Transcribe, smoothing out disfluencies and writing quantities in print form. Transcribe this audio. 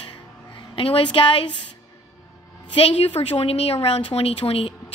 Anyways, guys, thank you for joining me around 2020.